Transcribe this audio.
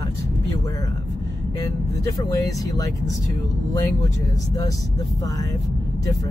Be aware of. And the different ways he likens to languages, thus the five different.